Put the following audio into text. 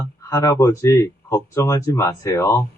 할아버지, 걱정하지 마세요.